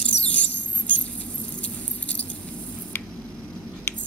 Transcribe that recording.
(no speech)